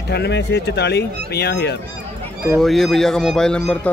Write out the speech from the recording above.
98 644 50,000। तो ये भैया का मोबाइल नंबर था।